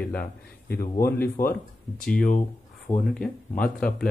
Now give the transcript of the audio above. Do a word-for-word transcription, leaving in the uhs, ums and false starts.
ಇಲ್ಲ. ಇದು only for Jio ಫೋನ್ಗೆ ಮಾತ್ರ ಅಪ್ಲೈ.